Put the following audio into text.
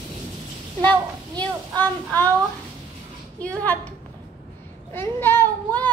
Now you have to. No, what?